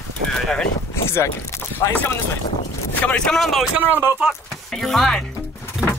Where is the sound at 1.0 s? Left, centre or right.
Left.